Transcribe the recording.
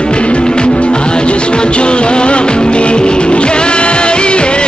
I just want your love me. Yeah.